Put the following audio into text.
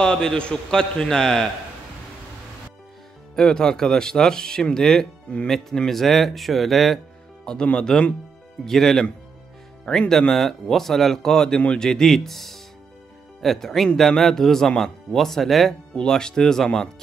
شقتنا. Evet arkadaşlar, şimdi metnimize şöyle adım adım girelim. İndeme vasalel kadimul cedid. Evet, indeme dığı zaman, vasale ulaştığı zaman.